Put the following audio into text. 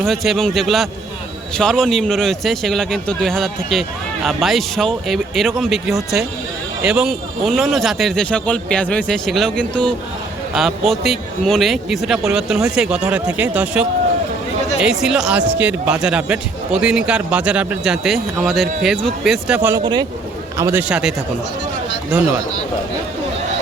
হয়েছে এবং যেগুলা সর্বনিম্ন রয়েছে সেগুলো কিন্তু 2000 থেকে 2200 এরকম বিক্রি হচ্ছে। এবং অন্যান্য জাতের যে সকল পেঁয়াজ রয়েছে সেগুলোও কিন্তু প্রতি মনে কিছুটা পরিবর্তন হয়েছে গত হাটের থেকে। দর্শক, এই ছিল আজকের বাজার আপডেট। প্রতিদিনকার বাজার আপডেট জানতে আমাদের ফেসবুক পেজটা ফলো করে আমাদের সাথেই থাকুন। ধন্যবাদ।